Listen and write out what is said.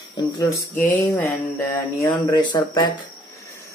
Includes game and Neon Racer pack.